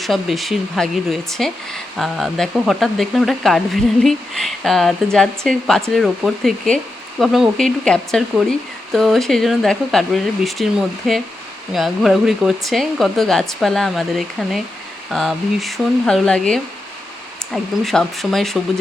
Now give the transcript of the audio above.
সব বেশিরভাগই রয়েছে। দেখো হঠাৎ দেখলাম এটা কাঠবিড়ালি তো যাচ্ছে পাঁচিলের ওপর থেকে, ভাবলাম ওকে একটু ক্যাপচার করি। তো সেই জন্য দেখো কাঠবিড়ালি বৃষ্টির মধ্যে ঘোরাঘুরি করছে। কত গাছপালা আমাদের এখানে, ভীষণ ভালো লাগে, একদম সব সময় সবুজ।